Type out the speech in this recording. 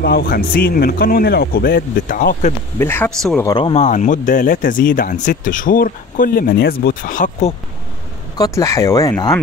57 من قانون العقوبات بتعاقب بالحبس والغرامة عن مدة لا تزيد عن 6 شهور كل من يثبت في حقه قتل حيوان عمد.